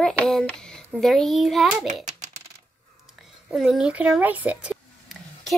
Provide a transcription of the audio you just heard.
And there you have it. And then you can erase it too.